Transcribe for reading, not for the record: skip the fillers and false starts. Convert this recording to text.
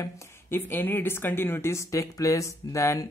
If any discontinuities take place, then